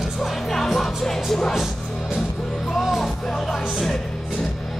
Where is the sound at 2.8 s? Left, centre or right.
Centre.